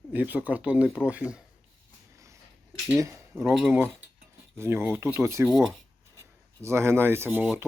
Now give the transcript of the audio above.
Гіпсокартонний профіль. І робимо з нього. Тут оці загинається молоток.